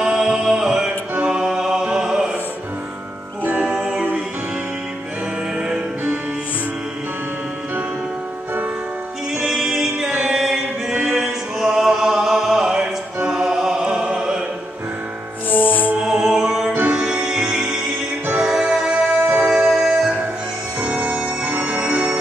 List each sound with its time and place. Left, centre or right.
0.0 s music: centre
1.2 s mantra: centre
1.9 s music: centre
3.4 s music: right
9.3 s music: centre
13.3 s choir: centre
13.8 s opera: centre
15.5 s music: left
16.0 s music: centre
16.9 s music: centre
21.5 s music: right
21.7 s music: right